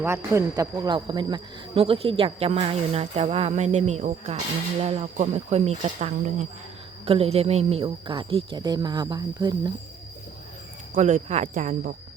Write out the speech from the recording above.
วัดเพิ่นแต่พวกเราก็ไม่ได้มาหนูก็คิดอยากจะมาอยู่นะ แต่ว่าไม่ได้มีโอกาสนะแล้วเราก็ไม่ค่อยมีกระตังด้วยไง ก็เลยได้ไม่มีโอกาสที่จะได้มาบ้านเพิ่นเนาะ ก็เลยพระอาจารย์บอก